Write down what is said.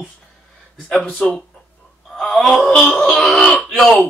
This episode. Oh, yo.